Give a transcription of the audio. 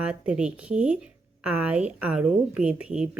হাত রেখে আয় আরও বেঁধে।